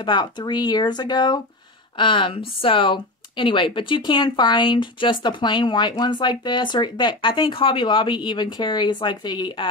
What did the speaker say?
About 3 years ago. So anyway, but you can find just the plain white ones like this, or that I think Hobby Lobby even carries like the